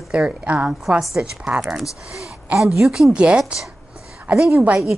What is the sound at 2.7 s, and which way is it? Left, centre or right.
A woman's voice, centre.